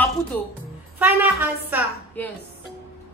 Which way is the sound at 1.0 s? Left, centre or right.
Centre.